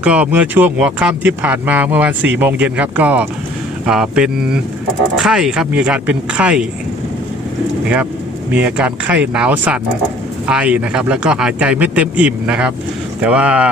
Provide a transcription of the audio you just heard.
ก็เมื่อช่วงหัวค่ำที่ผ่านมาเมื่อวัน4 โมงเย็นครับก็ เป็นไข้ครับมีอาการเป็นไข้ นะครับมีอาการไข้หนาวสั่นไอนะครับ แล้วก็หายใจไม่เต็มอิ่มนะครับ แต่ว่า